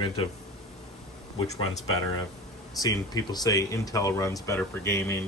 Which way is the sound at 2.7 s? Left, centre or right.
Centre.